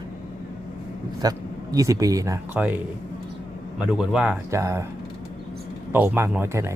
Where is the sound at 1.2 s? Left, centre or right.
Centre.